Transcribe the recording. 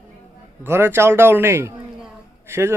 ঘরে চাউল ডাউল নেই? না। সেজন্য।